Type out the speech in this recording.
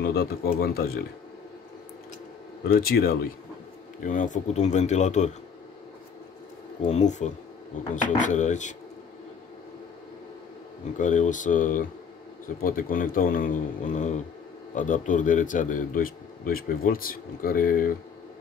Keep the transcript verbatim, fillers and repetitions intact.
Odată cu avantajele. Răcirea lui. Eu mi-am făcut un ventilator cu o mufă, după cum se observă aici, în care o să se poate conecta un, un adaptor de rețea de doisprezece volți, în care